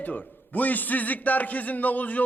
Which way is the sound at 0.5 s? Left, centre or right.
Left.